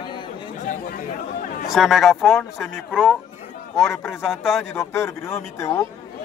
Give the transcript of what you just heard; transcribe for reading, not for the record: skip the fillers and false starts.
Ce mégaphone, ce micro, au représentant du docteur Bruno Miteo.